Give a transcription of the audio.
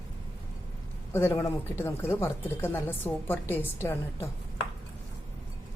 ഇതിലും കൂടെ മുക്കിയിട്ട് നമുക്കിത് വറുത്തെടുക്കാം. നല്ല സൂപ്പർ ടേസ്റ്റാണ് കേട്ടോ.